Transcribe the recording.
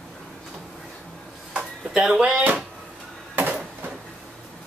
Put that away.